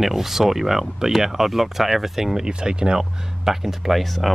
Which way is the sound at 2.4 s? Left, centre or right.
Right.